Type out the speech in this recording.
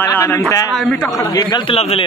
आनंद है, ये गलत लफ्ज ले।